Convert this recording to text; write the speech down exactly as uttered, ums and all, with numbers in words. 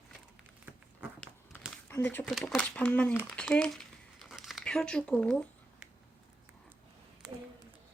반대쪽도 똑같이 반만 이렇게 펴주고.